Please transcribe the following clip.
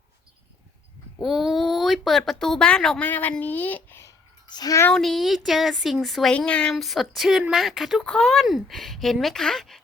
อุ้ยเปิดประตูบ้านออกมาวันนี้ เช้านี้เจอสิ่งสวยงามสดชื่นมากค่ะทุกคน เห็นไหมคะ